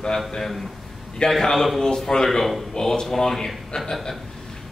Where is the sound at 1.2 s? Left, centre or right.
Left.